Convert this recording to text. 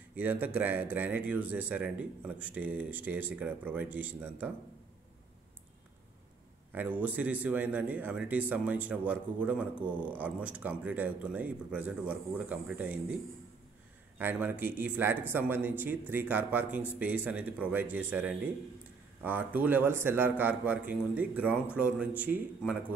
ఇదంతా granite use చేశారండి. మనకు స్టేర్స్ ఇక్కడ ప్రొవైడ్ చేసిందంతా. And OC receive అయిందండి. అమ్యూనిటీస్ సంబంధించిన వర్క్ కూడా మనకు ఆల్మోస్ట్ కంప్లీట్ అవుతున్నాయి. ఇప్పుడు ప్రజెంట్ వర్క్ కూడా కంప్లీట్ అయింది. అండ్ మనకి ఈ ఫ్లాట్కి సంబంధించి 3 car parking space అనేది ప్రొవైడ్ చేశారండి. 2 levels cellar car parking ఉంది. గ్రౌండ్ ఫ్లోర్ నుంచి మనకు.